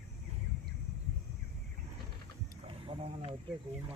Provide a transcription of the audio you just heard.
അങ്ങനെ ഒറ്റ.